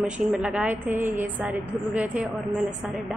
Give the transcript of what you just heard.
Machine में लगाए थे, ये सारे धुल गए थे और मैंने सारे।